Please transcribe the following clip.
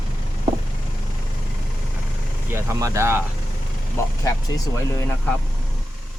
เกียร์ธรรมดา เบาะแคปสวยๆเลยนะครับ